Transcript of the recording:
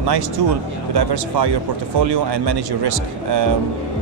Nice tool to diversify your portfolio and manage your risk.